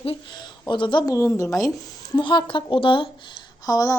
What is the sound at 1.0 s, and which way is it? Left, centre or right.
Speech, left.